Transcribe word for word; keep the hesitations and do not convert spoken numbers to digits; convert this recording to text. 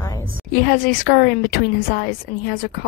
Eyes. He has a scar in between his eyes, and he has a